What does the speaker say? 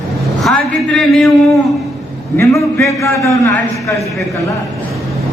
ಹಾಗಿದ್ರೆ ನೀವು ನಿಮಗೆ ಬೇಕಾದವ್ರನ್ನ ಆರಿಸಿ ಕಳಿಸ್ಬೇಕಲ್ಲ.